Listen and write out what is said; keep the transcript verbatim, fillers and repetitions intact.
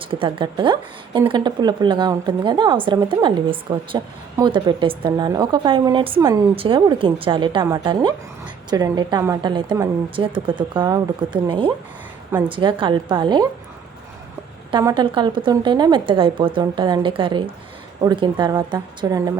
తగ్గట్టుగా, ఎందుకంటే పుల్ల పుల్లగా ఉంటుంది కదా, అవసరమైతే మళ్ళీ వేసుకోవచ్చు. మూత పెట్టేస్తున్నాను. ఒక ఫైవ్ మినిట్స్ మంచిగా ఉడికించాలి టమాటాలని. చూడండి, టమాటాలు అయితే మంచిగా తుక్క తుక్క ఉడుకుతున్నాయి. మంచిగా కలపాలి. టమాటాలు కలుపుతుంటేనే మెత్తగా అయిపోతుంటుందండి కర్రీ ఉడికిన తర్వాత. చూడండి.